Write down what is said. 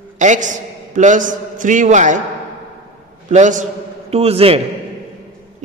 X plus 3y plus 2z.